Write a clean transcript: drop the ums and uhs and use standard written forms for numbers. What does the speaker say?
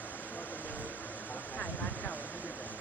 ก็จะมี ขายบ้านเก่า